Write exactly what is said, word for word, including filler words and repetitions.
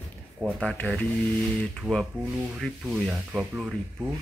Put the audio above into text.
Kuota dari dua puluh ribu ya, dua puluh ribu.